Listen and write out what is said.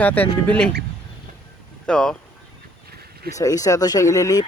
Atin, bibili. Ito, isa-isa to siyang ililipat.